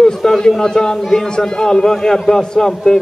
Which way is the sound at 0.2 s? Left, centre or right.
Centre.